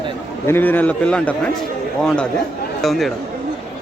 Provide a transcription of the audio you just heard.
8 నెలల పిల్ల అంట ఫ్రెండ్స్, బాగుండదు ఉంది ఇక్కడ.